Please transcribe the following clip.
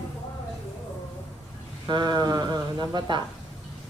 Ha, nampak tak?